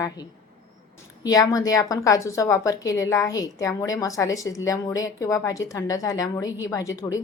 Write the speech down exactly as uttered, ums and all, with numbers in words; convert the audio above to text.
आहे. यामध्ये आपण काजूचा वापर केलेला आहे, त्यामुळे मसाले शिजल्यामुळे किंवा भाजी थंड झाल्यामुळे ही भाजी थोडी.